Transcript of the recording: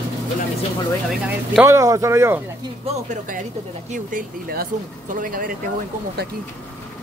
Una misión, solo venga, venga a ver. ¿Todos o solo yo? Desde aquí, todos, pero calladitos desde aquí, usted y le da zoom. Solo venga a ver este joven cómo está aquí.